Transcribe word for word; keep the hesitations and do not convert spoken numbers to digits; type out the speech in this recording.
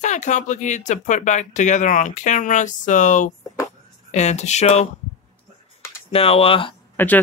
Kind of complicated to put back together on camera, so, and to show. Now, uh, I just